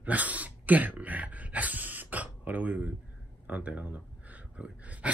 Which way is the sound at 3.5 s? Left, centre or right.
Centre.